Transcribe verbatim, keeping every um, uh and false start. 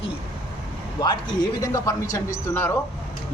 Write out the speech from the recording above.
వాటికి ఏ విధంగా పర్మిషన్ ఇస్తున్నారో.